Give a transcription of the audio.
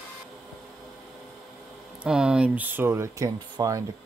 I'm sorry I can't find the